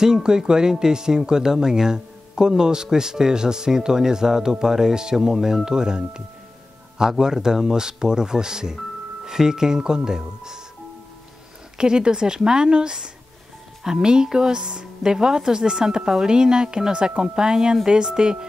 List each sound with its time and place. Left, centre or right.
0.0 s speech: right
11.8 s speech: right